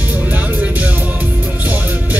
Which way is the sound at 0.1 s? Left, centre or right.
Right.